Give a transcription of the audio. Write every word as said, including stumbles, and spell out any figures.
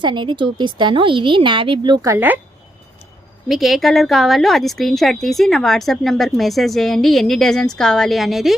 అనేది చూపిస్తాను. ఇది navy blue colour. మీకు ఏ కలర్ కావాలో అది స్క్రీన్ షాట్ తీసి నా వాట్సాప్ నెంబర్కి మెసేజ్ చేయండి, ఎన్ని డజన్స్ కావాలి అనేది.